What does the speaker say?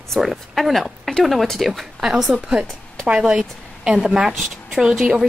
Sort of. I don't know. I don't know what to do. I also put Twilight and the Matched trilogy over